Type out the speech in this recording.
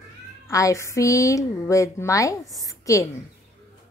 I feel with my skin.